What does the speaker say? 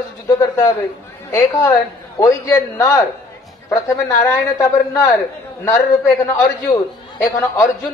যুদ্ধ করতে হবে। এখন ওই যে নর, প্রথমে নারায়ণ, তারপরে নর, নর রূপে এখন অর্জুন, এখন অর্জুন।